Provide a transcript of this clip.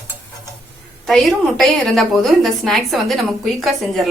தயிரும் முட்டையும் இருந்தால் போதும், இந்த ஸ்நாக்ஸை வந்து நம்ம குயிக்காக செஞ்சிடலாம்.